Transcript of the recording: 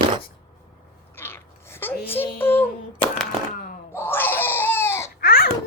Então. Ah!